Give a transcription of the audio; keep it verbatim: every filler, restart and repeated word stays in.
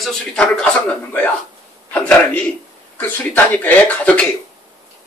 수류탄을 까서 넣는 거야. 한 사람이. 그 수류탄이 배에 가득해요.